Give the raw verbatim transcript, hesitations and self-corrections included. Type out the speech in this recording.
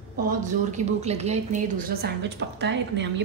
बहुत ज़ोर की भूख लगी है, इतने ही दूसरा सैंडविच पकता है, इतने हम ये।